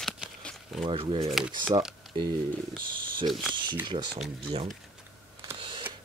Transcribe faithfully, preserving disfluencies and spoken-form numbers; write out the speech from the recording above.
On va jouer avec ça. Et celle-ci, je la sens bien.